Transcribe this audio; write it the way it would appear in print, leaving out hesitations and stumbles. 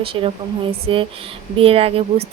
সেরকম হয়েছে। বিয়ের আগে বুঝতে।